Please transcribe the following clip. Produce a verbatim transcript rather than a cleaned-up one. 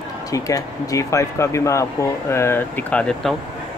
ठीक है। जी फाइव का भी मैं आपको दिखा देता हूँ।